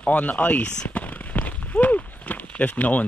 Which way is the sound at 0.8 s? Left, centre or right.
Left.